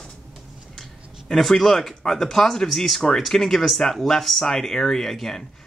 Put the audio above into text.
And if we look at the positive z-score, it's going to give us that left side area again.